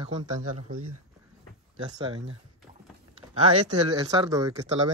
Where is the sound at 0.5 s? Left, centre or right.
Right.